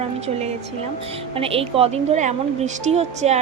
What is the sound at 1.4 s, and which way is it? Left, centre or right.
Speech, centre.